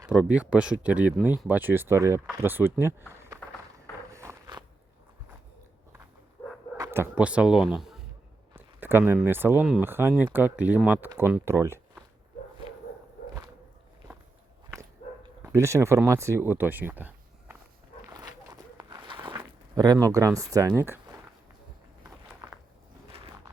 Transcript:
Пробіг, пишуть, рідний. Бачу, історія присутня. Так, по салону. Тканинний салон, механіка, клімат-контроль. Більше інформації уточнюйте. Renault Grand Scenic.